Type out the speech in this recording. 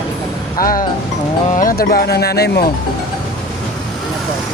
Ah, oh, anong trabaho ng nanay mo?